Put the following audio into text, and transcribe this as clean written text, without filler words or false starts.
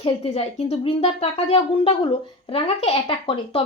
খেলতে যায়, কিন্তু বৃন্দার টাকা দেওয়া গুন্ডাগুলো রাঙাকে অ্যাটাক করে। তবে।